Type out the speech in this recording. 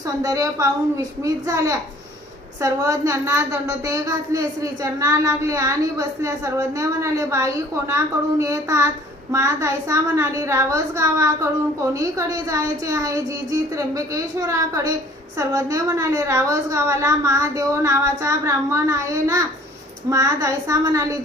सौंदर्य पाहून विस्मित झाल्या. सर्वज्ञांना दंडोते घातले, श्रीचरणा लागले आणि बसल्या. सर्वज्ञ म्हणाले, बाई, कोणाकडून येत आहात? महादायसा म्हणाली, रावस गावाकडून. कोणीकडे जायचे आहे? जी जी त्र्यंबकेश्वराकडे. सर्वज्ञ म्हणाले, रावस गावाला महादेव नावाचा ब्राह्मण आहे ना? महादायसा म्हणाली.